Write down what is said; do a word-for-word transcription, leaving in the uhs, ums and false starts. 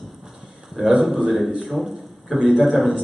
Vous avez raison de poser la question. Comme il est interministériel,